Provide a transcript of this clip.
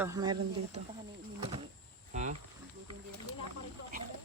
Oh, meron dito. Ha?